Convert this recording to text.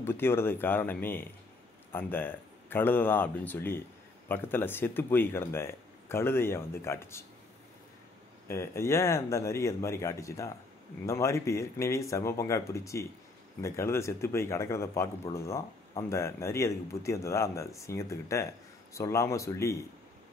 புத்தி வர்றதுக்கு காரணமே அந்த கழுதை தான் அப்படின்னு சொல்லி பக்கத்தில் செத்து போய் கிடந்த கழுதையை வந்து காட்டுச்சு. ஏன் அந்த நரி அது மாதிரி காட்டுச்சுன்னா, இந்த மாதிரி இப்போ ஏற்கனவே சம பங்காக பிரித்து இந்த கழுதை செத்து போய் கிடக்கிறத பார்க்கும் பொழுது தான் அந்த நரி அதுக்கு புத்தி வந்ததாக அந்த சிங்கத்துக்கிட்ட சொல்லாமல் சொல்லி.